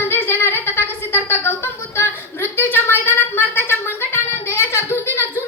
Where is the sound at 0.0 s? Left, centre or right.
Left.